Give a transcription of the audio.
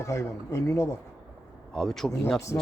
Hayvanın. Önlüğüne bak. Abi çok inat. Ön yapısına.